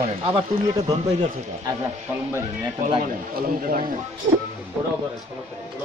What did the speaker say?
আবার তুমি এটা ধন পাই যাচ্ছ। আচ্ছা, কলম বাইরে একটা কলম কলম। ওটাও করেন, সমস্যা নেই।